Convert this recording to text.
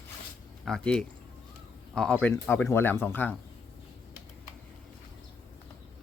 จี้ เอาเป็นหัวแหลมสองข้าง